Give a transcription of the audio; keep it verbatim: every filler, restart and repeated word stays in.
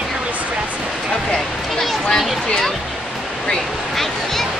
Really stressed. Okay. One, two, three. I can't.